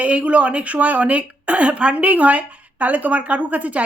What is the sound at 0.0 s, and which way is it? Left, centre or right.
Speech, right.